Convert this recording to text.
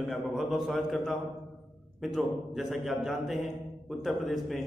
में आपका बहुत बहुत स्वागत करता हूं। मित्रों, जैसा कि आप जानते हैं, उत्तर प्रदेश में।